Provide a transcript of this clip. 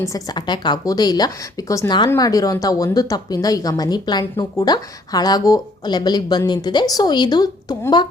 Insects attack ಆಗೋದೇ ಇಲ್ಲ. Because ನಾನು ಮಾಡಿರೋಂಥ ಒಂದು ತಪ್ಪಿಂದ ಈಗ ಮನಿ ಪ್ಲ್ಯಾಂಟ್ನೂ ಕೂಡ ಹಾಳಾಗೋ ಲೆವೆಲಿಗೆ ಬಂದು ನಿಂತಿದೆ. ಸೊ ಇದು ತುಂಬ.